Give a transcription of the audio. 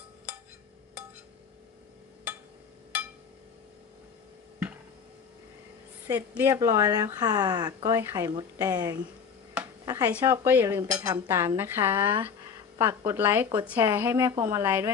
เสร็จเรียบร้อยแล้วค่ะ ก้อยไข่มดแดง ถ้าใครชอบก็อย่าลืมไปทำตามนะคะ ฝากกดไลค์กดแชร์ให้แม่พวงมาลัยด้วย